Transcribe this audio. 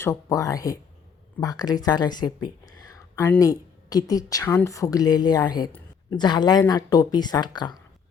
सोपं आहे भाकरीचा रेसिपी आणि किती छान फुगलेले आहेत. झालाय ना टोपीसारखा.